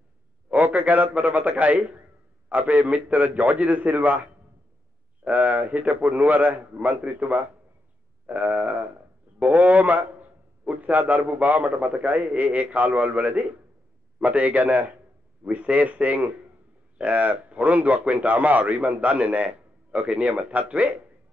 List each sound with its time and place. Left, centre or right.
0.5 s a man's voice: right